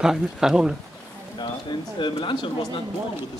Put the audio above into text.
Phải không? And Melanchthon was not born with the